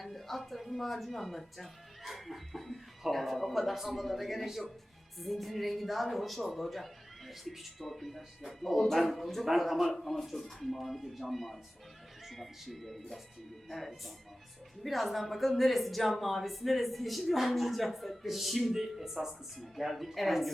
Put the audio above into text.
Yani alt tarafı macun anlatacağım. Yani o kadar havalara gerek yok. Sizinkinin rengi daha bir hoş oldu hocam. İşte küçük torpiller yaptım ama Olacak, olacak o ben kadar. ama çok mavi bir cam mavisi oldu. Bakın şuradan ışığı böyle biraz koyu görünüyor. Cam mavisi oldu. Birazdan bakalım neresi cam mavisi, neresi yeşil anlayacağız hep birlikte. Şimdi esas kısma geldik. Evet.